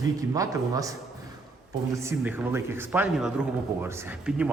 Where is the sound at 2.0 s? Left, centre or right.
Centre.